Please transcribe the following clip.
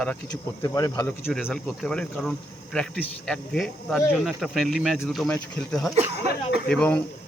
তারা কিছু করতে পারে, ভালো কিছু রেজাল্ট করতে পারে। কারণ প্র্যাকটিস একঘেয়ে, তার জন্য একটা ফ্রেন্ডলি ম্যাচ, দুটো ম্যাচ খেলতে হয় এবং।